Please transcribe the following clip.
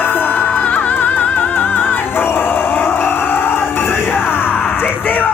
人生は。